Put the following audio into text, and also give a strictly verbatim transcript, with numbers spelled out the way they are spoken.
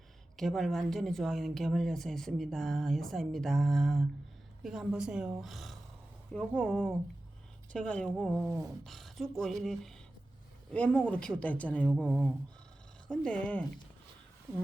개발 완전히 좋아하는 개발 여사였습니다. 여사입니다. 이거 한번 보세요. 요거 제가 요거 다 죽고 이리 외목으로 키웠다 했잖아요. 요거. 근데.